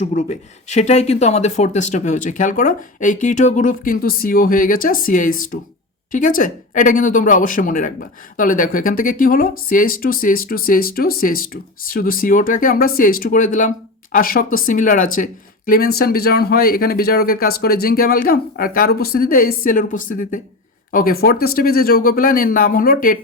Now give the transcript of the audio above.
গ্রুপে, সেটাই কিন্তু আমাদের ফোর্থ স্টেপে হয়েছে। খেয়াল করো, এই কিটো গ্রুপ কিন্তু সিও হয়ে গেছে CH2, ঠিক আছে? এটা কিন্তু তোমরা অবশ্যই মনে রাখবা। তাহলে দেখো এখান থেকে কি হলো, CH2 CH2 CH2 CH2, শুধু সিওটাকে আমরা CH2 করে দিলাম, আর সব তো সিমিলার আছে। ক্লেমেনসন বিজারণ হয়, এখানে বিজারকের কাজ করে জিঙ্ক অ্যামালগাম, আর কার উপস্থিতিতে? HCl এর উপস্থিতিতে। ওকে, ফোর্থ স্টেপে যে যৌগ পেলাম এর নাম হলো।